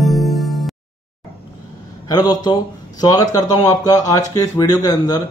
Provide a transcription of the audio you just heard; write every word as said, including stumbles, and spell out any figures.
Hello दोस्तों, स्वागत करता हूं आपका आज के इस वीडियो के अंदर।